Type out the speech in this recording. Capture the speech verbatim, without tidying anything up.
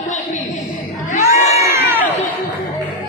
Chris.